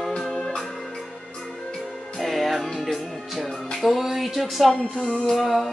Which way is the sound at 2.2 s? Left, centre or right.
Centre.